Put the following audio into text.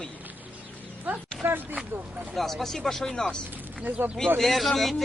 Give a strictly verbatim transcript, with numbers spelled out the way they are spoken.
Вас кожний дом. Да, спасибо, що і нас Не забули. Піддержуєте.